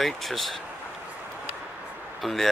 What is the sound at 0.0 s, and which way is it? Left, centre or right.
Speech, centre.